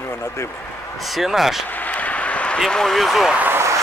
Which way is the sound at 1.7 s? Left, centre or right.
Left.